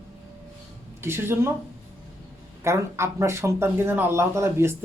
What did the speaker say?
কিসের জন্য? কারণ আপনার সন্তানকে যেন আল্লাহ তাআলা বেহেশতের।